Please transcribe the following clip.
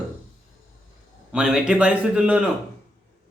మనం ఎట్టి పరిస్థితుల్లోనూ.